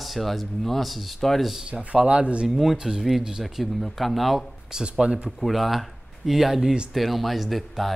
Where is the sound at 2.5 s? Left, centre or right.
Centre.